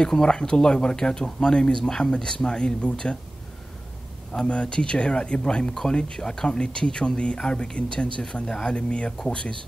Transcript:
Alaikum wa rahmatullahi wa barakatuh. My name is Muhammad Ismail Bhuta. I'm a teacher here at Ibrahim College. I currently teach on the Arabic Intensive and the Alimiyyah courses.